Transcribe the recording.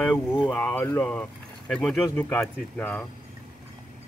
Ẹ wò ó, Ọlọ́run. Ẹ̀gbọ́n, just look at it now.